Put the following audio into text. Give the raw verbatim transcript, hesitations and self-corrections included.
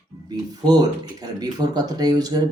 Before, এখানে before কথাটা use করে।